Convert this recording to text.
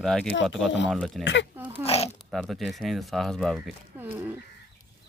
రాఖీ కొత్త కొత్త మోడల్ వచ్చినాయి. తర్వాత చేసిన ఇది సాహస్ బాబుకి.